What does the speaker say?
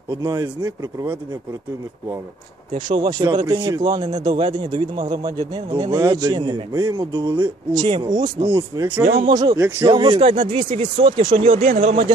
Одна із них при проведенні оперативних планів. Та якщо ваші Ця причина- оперативні плани не доведені до відома громадянина, вони не є Доведені. чинними. Ми йому довели усно. Чим? Усно? Усно. Якщо Я вам можу сказати на 200%, що ні один громадянин.